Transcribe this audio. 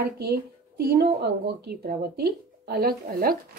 के तीनों अंगों की प्रवृत्ति अलग अलग।